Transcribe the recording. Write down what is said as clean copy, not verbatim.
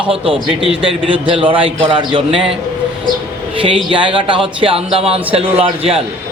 হতো ব্রিটিশদের বিরুদ্ধে লড়াই করার জন্যে, সেই জায়গাটা হচ্ছে আন্দামান সেলুলার জেল।